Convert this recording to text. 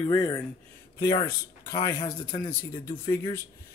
Rare, and PlayArts Kai has the tendency to do figures.